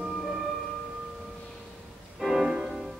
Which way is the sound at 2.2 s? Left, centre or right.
Centre.